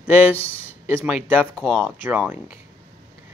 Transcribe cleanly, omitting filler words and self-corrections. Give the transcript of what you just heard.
This is my Deathclaw drawing.